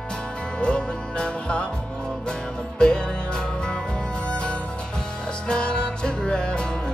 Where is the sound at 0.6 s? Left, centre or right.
Centre.